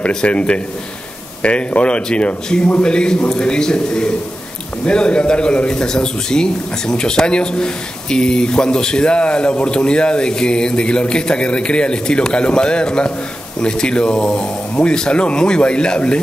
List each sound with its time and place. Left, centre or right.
0.1 s a man's voice: centre